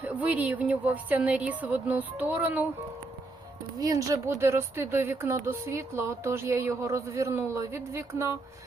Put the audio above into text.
Вирівнювався, не ріс в одну сторону. Він же буде рости до вікна, до світла, отож я його розвернула від вікна.